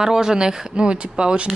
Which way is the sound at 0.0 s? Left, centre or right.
Centre.